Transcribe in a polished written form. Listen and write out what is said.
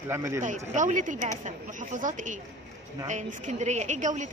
العملية الانتخابية. طيب جولة البعثة محافظات إيه؟ نعم. يعني اسكندرية، إيه جولة؟